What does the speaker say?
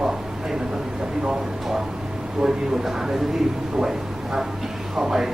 ให้เงินสนับสนุนกับพี่น้องเกษตรกรโดยมีหน่วยทหารในพื้นที่ทุกหน่วยนะครับ เข้าไป